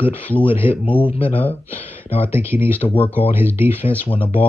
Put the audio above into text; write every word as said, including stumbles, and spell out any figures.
Good fluid hip movement, huh? Now, I think he needs to work on his defense when the ball